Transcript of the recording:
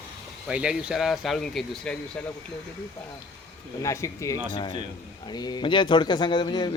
पहिल्या दिवसाला साळुंके, दुसऱ्या दिवसाला कुठले होते ते? नाशिकचे. नाशिकचे. आणि म्हणजे थोडक्यात सांगायचं म्हणजे.